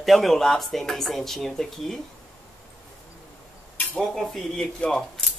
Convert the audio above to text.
Até o meu lápis tem meio centímetro aqui. Vou conferir aqui, ó.